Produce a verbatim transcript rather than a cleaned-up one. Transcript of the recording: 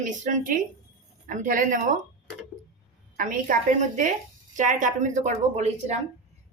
মিশ্রণটি আমি ঢেলে নেব। আমি এই কাপের মধ্যে, চায়ের কাপের মধ্যে করবো বলেছিলাম।